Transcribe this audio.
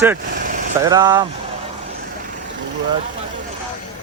शेठ साईराम. बघूयात.